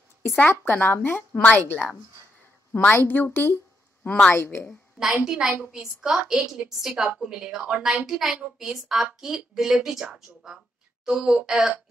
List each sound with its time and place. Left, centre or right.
0.5 s a woman's voice: left
4.0 s speech: centre
4.4 s a woman's voice: left
5.1 s a woman's voice: centre